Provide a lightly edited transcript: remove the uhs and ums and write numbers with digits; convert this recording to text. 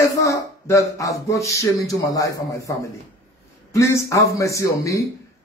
That has brought shame into my life and my family, please have mercy on me.